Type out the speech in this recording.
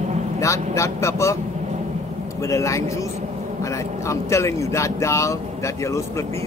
That pepper with the lime juice, and I'm telling you, that dal, that yellow split pea.